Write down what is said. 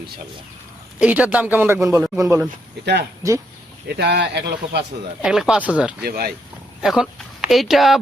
ইনশাল্লাহ। এইটার দাম কেমন রাখবেন বলেন বলেন? এটা? জি। এটা 1,05,000। 1,05,000। জি ভাই। এখন এইটা।